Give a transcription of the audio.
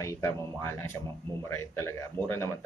Makita mo, mukha lang siya mumurahin talaga. Mura naman.